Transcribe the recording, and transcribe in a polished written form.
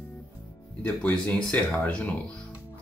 E depois em encerrar de novo.